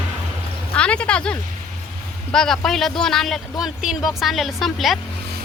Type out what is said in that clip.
आणायच्यात अजून. बघा, पहिलं दोन आणले, दोन तीन बॉक्स आणलेलं संपल्यात.